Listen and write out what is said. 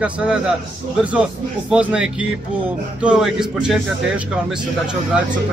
Sada da brzo upozna ekipu, to je uvijek iz početka teško, ali mislim da će odraditi super.